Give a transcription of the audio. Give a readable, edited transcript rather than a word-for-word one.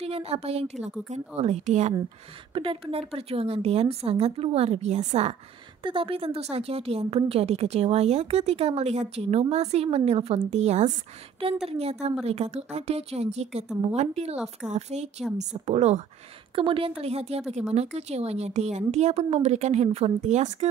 Dengan apa yang dilakukan oleh Dean. Benar-benar perjuangan Dean sangat luar biasa. Tetapi tentu saja Dean pun jadi kecewa ya ketika melihat Jeno masih menelpon Tias dan ternyata mereka tuh ada janji ketemuan di Love Cafe jam 10. Kemudian terlihat ya bagaimana kecewanya Dean, dia pun memberikan handphone Tias ke